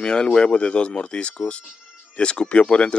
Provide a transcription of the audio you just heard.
Comió el huevo de dos mordiscos y escupió por entre